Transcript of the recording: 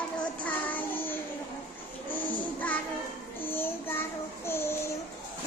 11 11।